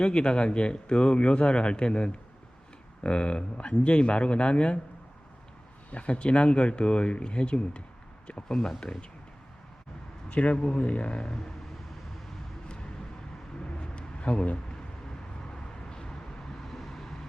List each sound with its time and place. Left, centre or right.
0.0 s speech: left
5.9 s speech: left
8.4 s speech: centre
8.8 s speech: left
10.2 s a man's voice: left
10.6 s speech: left
12.6 s vehicle: left
15.5 s vehicle: left
16.6 s vehicle: centre